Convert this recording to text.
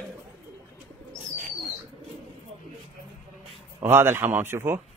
وهذا الحمام شوفوا.